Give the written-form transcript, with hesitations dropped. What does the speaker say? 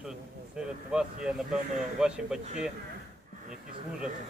Що серед вас є, напевно, ваші батьки, які служать.